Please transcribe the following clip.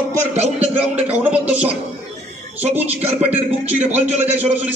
Down the ground একটা অনবদ্য shot, সবুজ কার্পেটের বুক চিরে বল চলে যায় সরাসরি।